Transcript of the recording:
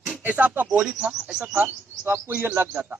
ऐसा आपका बॉडी था, ऐसा था तो आपको ये लग जाता।